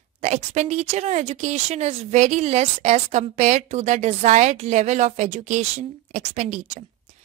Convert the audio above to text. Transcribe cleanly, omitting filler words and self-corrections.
The expenditure on education is very less as compared to the desired level of education expenditure.